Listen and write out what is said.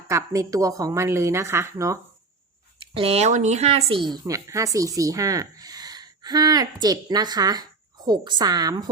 กลับในตัวของมันเลยนะคะเนาะ แล้วอันนี้54เนี่ย54 45 57นะคะ63